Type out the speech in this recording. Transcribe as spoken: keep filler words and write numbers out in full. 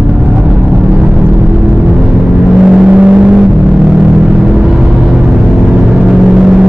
(no speech)